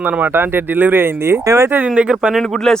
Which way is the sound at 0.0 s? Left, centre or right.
Right.